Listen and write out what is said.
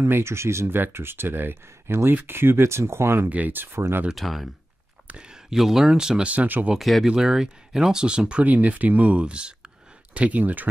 Matrices and vectors today and leave qubits and quantum gates for another time. You'll learn some essential vocabulary and also some pretty nifty moves. Taking the